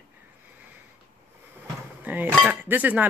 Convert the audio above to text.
All right, this is not